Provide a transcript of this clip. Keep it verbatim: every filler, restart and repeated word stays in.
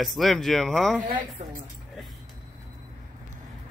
Slim Jim, huh? Excellent.